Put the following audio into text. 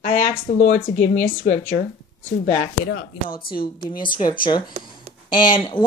I asked the Lord to give me a scripture to back it up, to give me a scripture. And